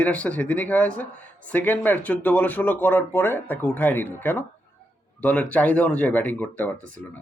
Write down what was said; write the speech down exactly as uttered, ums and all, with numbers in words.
আসছে সেদিনই খেলা হয়েছে। সেকেন্ড ম্যাচ চোদ্দ বলে ষোলো করার পরে তাকে উঠায় নিল। কেন? দলের চাহিদা অনুযায়ী ব্যাটিং করতে পারতেছিল না।